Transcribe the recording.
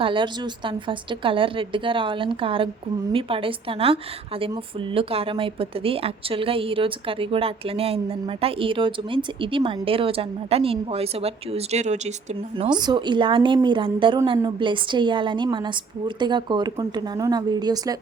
Colour చూస్తాను first, colour రెడ్గా రావాలని కారం కుమ్మి పడేస్తానా, అదేమో ఫుల్ కారం అయిపోతుంది. యాక్చువల్గా ఈరోజు కర్రీ కూడా అట్లనే అయిందనమాట. ఈరోజు మీన్స్ ఇది మండే రోజు అనమాట. నేను voice over Tuesday రోజు ఇస్తున్నాను. సో ఇలానే మీరందరూ నన్ను బ్లెస్ చేయాలని మనస్ఫూర్తిగా కోరుకుంటున్నాను. నా వీడియోస్లో.